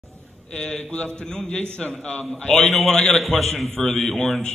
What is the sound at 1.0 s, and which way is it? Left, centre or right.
A man's voice, centre.